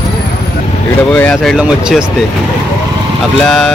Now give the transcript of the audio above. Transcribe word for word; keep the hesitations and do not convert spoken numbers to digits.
इकडे बघा, या साईडला मच्छी असते आपल्या.